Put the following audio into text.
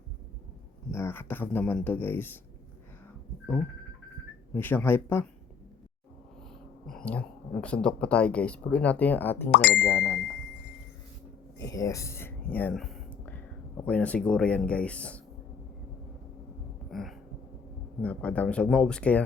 Nakakatakam naman to, guys. Oh, may Shanghai pa. Yan. Nagsandok pa tayo, guys. Punuin natin yung ating lalagyanan. Yes. Yan. Okay na siguro yan, guys. Napakadami. So, maubos kaya.